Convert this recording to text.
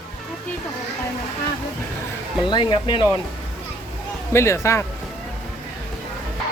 ถ้าพี่ตกลงไปมันพลาดด้วย มันไล่งับแน่นอน ไม่เหลือซาก